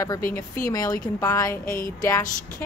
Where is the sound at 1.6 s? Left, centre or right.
Left.